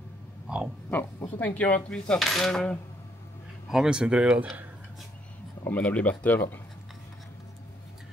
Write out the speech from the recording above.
Ja. Ja, och så tänker jag att vi sätter. Har vi en centrerad? Ja, men det blir bättre i alla fall.